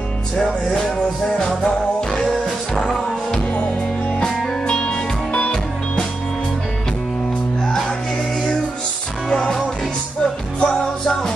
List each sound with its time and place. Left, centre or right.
0.4 s music: centre
3.3 s music: left
10.6 s music: left